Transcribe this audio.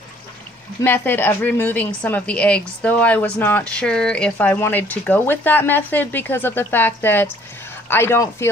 method of removing some of the eggs, though I was not sure if I wanted to go with that method because of the fact that I don't feel